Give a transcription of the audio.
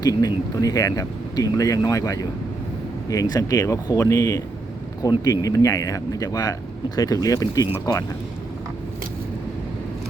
กิ่งหนึ่งตัวนี้แทนครับ กิ่งมันเลยยังน้อยกว่าอยู่ เองสังเกตว่าโคนนี่ โคนกิ่งนี่มันใหญ่นะครับเนื่องจากว่ามันเคยถูกเรียกเป็นกิ่งมาก่อนครับ